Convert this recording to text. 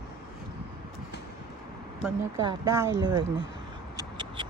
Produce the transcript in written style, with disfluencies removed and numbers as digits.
บรรยากาศได้เลยเนี่ย